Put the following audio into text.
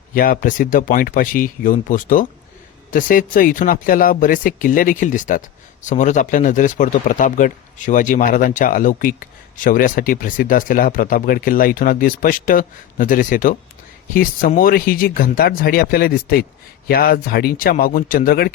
या प्रसिद्ध पॉईंटपाशी येऊन पोचतो. तसेच इथून आपल्याला बरेचसे किल्ले देखील दिसतात. समोरच आपल्या नजरेस पडतो प्रतापगड. शिवाजी महाराजांच्या अलौकिक शौर्यासाठी प्रसिद्ध असलेला हा प्रतापगड किल्ला इथून अगदी स्पष्ट नजरेस येतो. ही समोर ही जी घनदाट झाडी आपल्याला दिसते, या झाडींच्या मागून चंद्रगड.